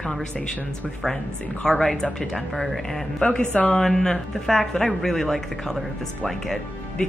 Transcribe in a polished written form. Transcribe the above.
Conversations with friends in car rides up to Denver and focus on the fact that I really like the color of this blanket.